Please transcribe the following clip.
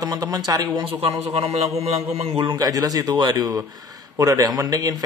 Teman-teman cari uang Soekarno Soekarno melengkung-melengkung menggulung gak jelas itu, waduh. Udah deh, mending.